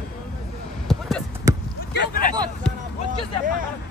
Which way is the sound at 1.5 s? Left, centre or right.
Centre.